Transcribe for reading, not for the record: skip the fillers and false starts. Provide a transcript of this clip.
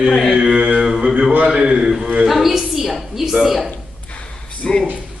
Выбивали. Там не все, не все. Ну,